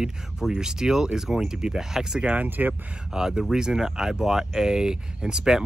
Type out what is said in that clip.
For your steel is going to be the hexagon tip. The reason I bought and spent